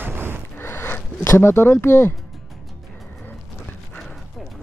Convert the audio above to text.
Se me atoró el pie.